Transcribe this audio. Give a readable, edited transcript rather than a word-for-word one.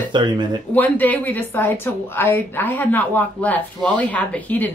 30 minute. One day we decided to, I had not walked left. Wally had, but he didn't.